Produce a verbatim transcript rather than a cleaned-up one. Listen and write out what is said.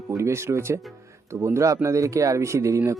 পরিবেশ রয়েছে। তো বন্ধুরা, আপনাদেরকে আর বেশি দেরি না।